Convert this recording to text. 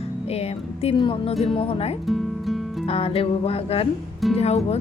তিন নদীর মোহনায় লেবু বাগান, ঝাউবন।